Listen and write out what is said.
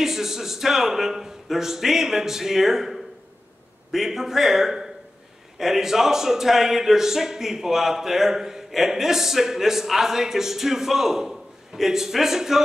Jesus is telling them, there's demons here. Be prepared. And he's also telling you there's sick people out there. And this sickness, I think, is twofold. It's physical.